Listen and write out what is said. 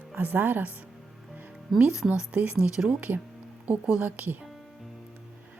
А зараз міцно стисніть руки у кулаки.